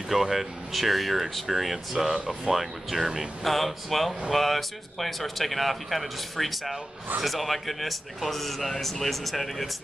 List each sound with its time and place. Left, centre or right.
0.1 s speech: centre
2.1 s speech: centre
2.5 s speech: centre